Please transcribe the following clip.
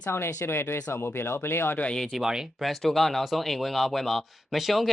6နဲ့8တို့ရဲ့တွေ့ဆုံမှုဖြစ်လို့ပလေအော့အတွက်အရေးကြီးပါတယ်။ Bristol ကနောက်ဆုံးအိမ်ကွင်း၅ပွဲမှာမရှုံးခဲ့။